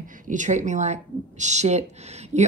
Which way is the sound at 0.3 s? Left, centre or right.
Right.